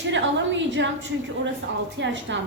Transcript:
İçeri alamayacağım çünkü orası 6 yaştan.